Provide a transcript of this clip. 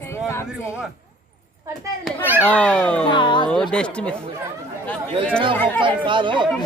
Just miss.